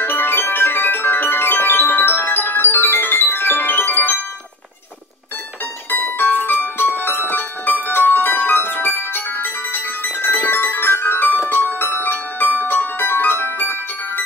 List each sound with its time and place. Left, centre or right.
0.0 s music: left
5.9 s music: left